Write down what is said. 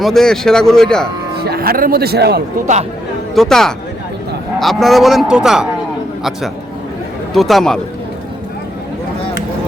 আমাদের সেরা গরু এটা। হাটের মধ্যে সেরা মাল তোতা। তোতা, আপনারা বলেন তোতা। আচ্ছা, তোতা মাল।